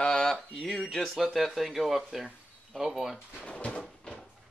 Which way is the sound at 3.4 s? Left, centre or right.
Left.